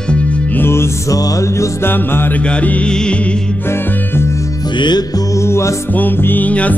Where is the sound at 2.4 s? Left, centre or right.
Left.